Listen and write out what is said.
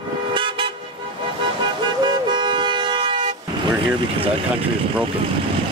We're here because our country is broken.